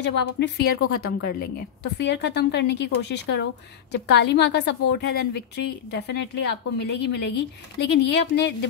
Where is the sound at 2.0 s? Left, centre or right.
Left.